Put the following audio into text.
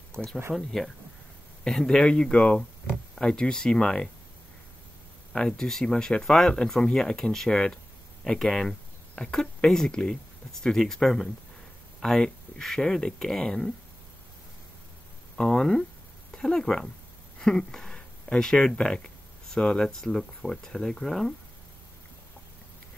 Where's my phone? Here. And there you go. I do see my shared file, and from here I can share it again. I could basically, let's do the experiment. I share it again on Telegram. I share it back. So let's look for Telegram.